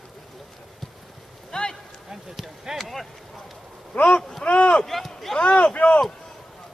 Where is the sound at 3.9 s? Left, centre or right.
Left.